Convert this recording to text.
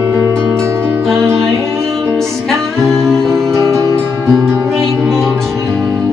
I am sky, rainbow tree.